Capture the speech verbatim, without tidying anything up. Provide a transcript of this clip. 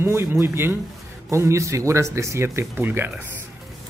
Muy muy bien con mis figuras de siete pulgadas.